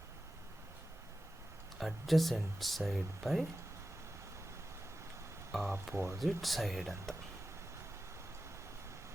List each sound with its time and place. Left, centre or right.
1.8 s speech: centre
5.5 s speech: centre
5.9 s speech: right
6.1 s speech: centre